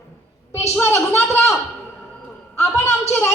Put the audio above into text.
पेशवा रघुनाथराव, आपण आमचे.